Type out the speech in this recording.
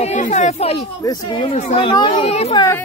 Here for a fight. Listen, we understand. We're not here for a